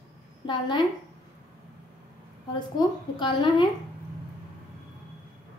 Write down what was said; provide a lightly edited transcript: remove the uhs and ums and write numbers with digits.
डालना है और उसको उकालना है।